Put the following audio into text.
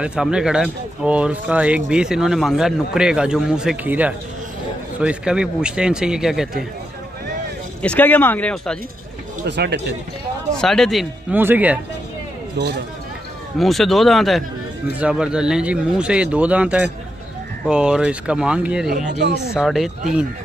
हमारे सामने खड़ा है और उसका 1.20 इन्होंने मांगा है नुकरे का, जो मुंह से खीरा है। तो इसका भी पूछते हैं इनसे, ये क्या कहते हैं। इसका क्या मांग रहे हैं उस्ताद जी? 3.5। 3.5। मुंह से क्या है? दो दांत। मुंह से दो दांत है। ज़बरदस्त। लें जी, मुंह से ये दो दांत है और इसका मांग ये रहे हैं जी 3.5।